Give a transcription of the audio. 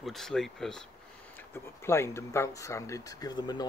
Wood sleepers that were planed and belt sanded to give them a